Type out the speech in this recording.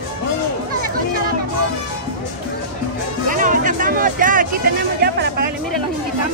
Bueno, ya estamos, ya aquí tenemos ya para pagarle. Miren, los invitamos.